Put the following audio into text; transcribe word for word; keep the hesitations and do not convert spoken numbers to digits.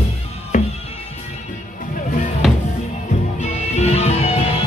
(no speech)